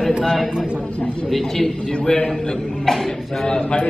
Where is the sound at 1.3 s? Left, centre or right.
Centre.